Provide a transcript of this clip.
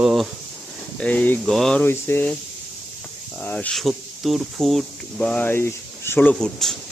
এই ঘর হইছে 70 foot by 16 foot.